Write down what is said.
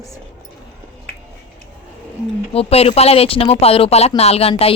30 రూపాయలు తెచ్చినాము, 10 రూపాయలకు 4 గంట.